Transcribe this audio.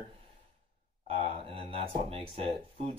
And then that's what makes it food